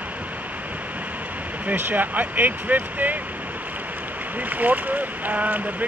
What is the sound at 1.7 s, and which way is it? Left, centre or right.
Speech, right.